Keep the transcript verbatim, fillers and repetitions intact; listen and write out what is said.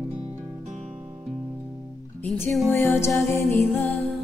明天我要嫁给你了。